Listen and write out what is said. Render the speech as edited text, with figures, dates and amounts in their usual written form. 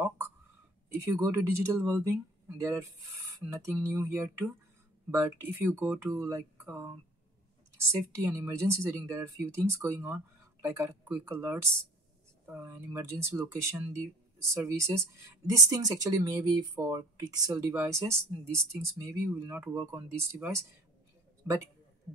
If you go to digital well-being, there are nothing new here too. But if you go to like safety and emergency setting, there are few things going on, like earthquake alerts and emergency location services. These things actually may be for Pixel devices. These things maybe will not work on this device, but